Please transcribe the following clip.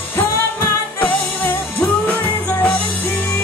Cut my name into his legacy.